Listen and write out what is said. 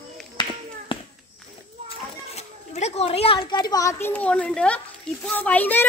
ഇവിടെ കുറെ ആൾക്കാർ വാക്കിംഗ് പോകുന്നുണ്ട്. ഇപ്പൊ വൈകുന്നേരം.